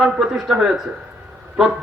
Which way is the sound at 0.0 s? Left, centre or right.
Centre.